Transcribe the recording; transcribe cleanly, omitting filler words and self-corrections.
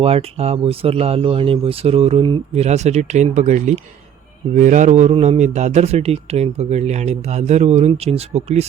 8ला बोईसरला आलो आणि बोईसरवरून विरारसाठी ट्रेन पकडली. विरारवरून आम्ही दादरसाठी ट्रेन पकडली आणि दादरवरून चिंचपोकली.